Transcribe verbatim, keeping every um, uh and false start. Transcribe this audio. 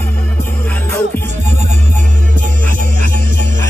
I low key.